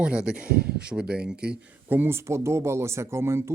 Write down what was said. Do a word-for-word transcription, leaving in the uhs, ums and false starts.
Оглядик швиденький. Кому сподобалося, коментуйте.